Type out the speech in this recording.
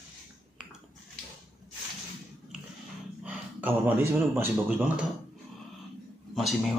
Kamar mandi sebenarnya masih bagus banget tau. Masih mewah.